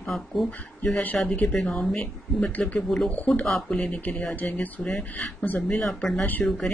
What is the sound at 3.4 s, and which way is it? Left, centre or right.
Speech, centre.